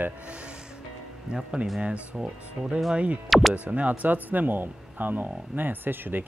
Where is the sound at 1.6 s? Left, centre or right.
Centre.